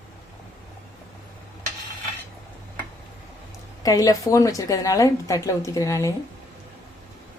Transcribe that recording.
கையில் ஃபோன் வச்சுருக்கிறதுனால தட்டில் ஊற்றிக்கிறேன் நான்.